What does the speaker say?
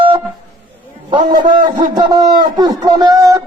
বাংলাদেশ জামাত ইসলামের।